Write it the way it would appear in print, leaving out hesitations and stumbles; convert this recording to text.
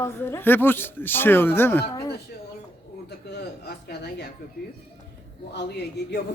Hep o şey oluyor değil mi? Arkadaşı onun oradaki askerden gelmiş o büyük. Bu alıyor geliyor.